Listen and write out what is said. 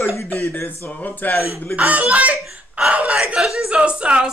You did that song. I'm tired of even looking at you. I like her. She's so soft.